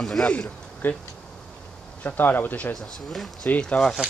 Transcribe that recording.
Nada, pero ¿qué? Ya estaba la botella esa. ¿Seguro? Sí, estaba ya.